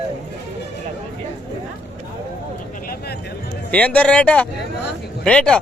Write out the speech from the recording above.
ఏం ధర rate? Rate?